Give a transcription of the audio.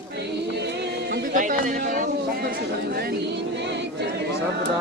हम भी कतार में आओ, उधर से खड़े लाइन। सब।